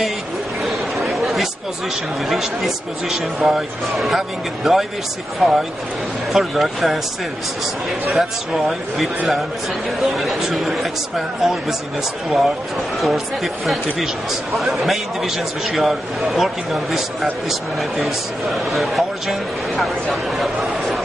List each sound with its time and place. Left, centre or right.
0.7 s chatter: centre
2.2 s a man's voice: centre
8.1 s a man's voice: centre
13.0 s a man's voice: centre